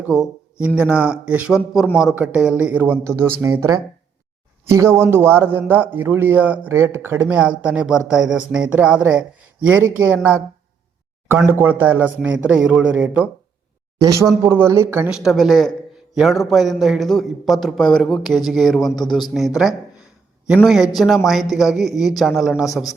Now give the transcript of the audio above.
ಇಂದಿನ ಯಶವಂತಪುರ ಮಾರುಕಟ್ಟೆಯಲ್ಲಿ ಇರುವಂಥದ್ದು ಸ್ನೇಹಿತರೆ. ಈಗ ಒಂದು ವಾರದಿಂದ ಈರುಳ್ಳಿಯ ರೇಟ್ ಕಡಿಮೆ ಆಗ್ತಾನೆ ಬರ್ತಾ ಇದೆ ಸ್ನೇಹಿತರೆ. ಆದರೆ ಏರಿಕೆಯನ್ನು ಕಂಡುಕೊಳ್ತಾ ಇಲ್ಲ ಸ್ನೇಹಿತರೆ ಈರುಳ್ಳಿ ರೇಟು. ಯಶವಂತಪುರದಲ್ಲಿ ಕನಿಷ್ಠ ಬೆಲೆ 2 ರೂಪಾಯಿದಿಂದ ಹಿಡಿದು 20 ರೂಪಾಯಿವರೆಗೂ ಕೆಜಿಗೆ ಇರುವಂಥದ್ದು ಸ್ನೇಹಿತರೆ. ಇನ್ನೂ ಹೆಚ್ಚಿನ ಮಾಹಿತಿಗಾಗಿ ಈ ಚಾನಲನ್ನು ಸಬ್ಸ್ಕ್ರೈಬ್.